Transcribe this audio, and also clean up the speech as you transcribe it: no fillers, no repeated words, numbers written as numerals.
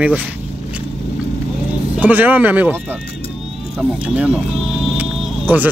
Amigos. ¿Cómo se llama mi amigo? Oscar. Estamos comiendo. Con su